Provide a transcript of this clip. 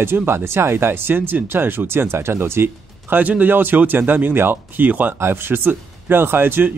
军版的下一代先进战术舰载战斗机。海军的要求简单明了，替换 F-14，让海军。